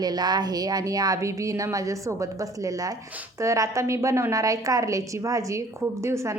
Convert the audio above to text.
आहे आणि आबी बी ना माझ्यासोबत बसलेला आहे. तर आता मी बनवणार आहे कारल्याची भाजी. खूप दिवसां.